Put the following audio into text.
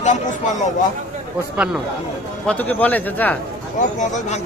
দাম 55 বা। 55। কত কি বলে চাচা? ও 50 ভাঙ।